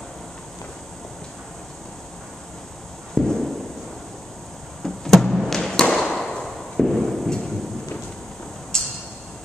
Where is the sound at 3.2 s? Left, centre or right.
Centre.